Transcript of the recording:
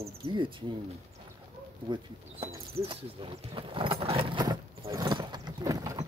Guillotine with people. So this is like.